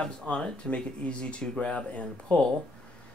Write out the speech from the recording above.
On it to make it easy to grab and pull.